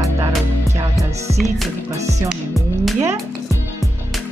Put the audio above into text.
A dare un'occhiata al sito di Passione Unghie.